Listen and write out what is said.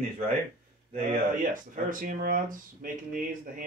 These, right? Yes, the ferrocerium rods making these, the